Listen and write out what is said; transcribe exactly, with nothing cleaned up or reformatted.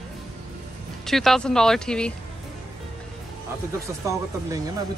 Two thousand dollar T V. हाँ तो जब सस्ता होगा तब लेंगे ना, अभी।